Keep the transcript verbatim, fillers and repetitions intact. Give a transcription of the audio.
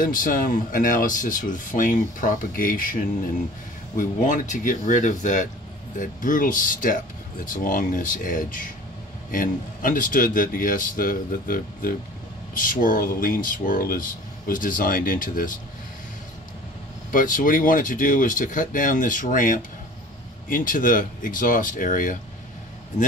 Some analysis with flame propagation, and we wanted to get rid of that, that brutal step that's along this edge, and understood that yes, the, the, the, the swirl, the lean swirl is was designed into this. But so what he wanted to do was to cut down this ramp into the exhaust area, and then